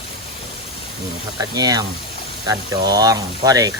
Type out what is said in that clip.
นี่ผักกาดแยง ก้านจอง พอได้